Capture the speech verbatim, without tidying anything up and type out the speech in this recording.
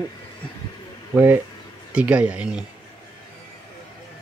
W tiga ya ini.